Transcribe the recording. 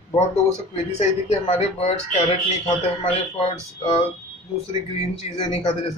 बहुत लोगों से क्वेरीज आई थी कि हमारे बर्ड्स कैरेट नहीं खाते, हमारे बर्ड्स दूसरी ग्रीन चीज़ें नहीं खाते, जैसे।